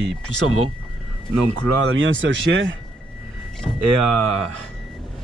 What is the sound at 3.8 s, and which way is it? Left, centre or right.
Speech, right.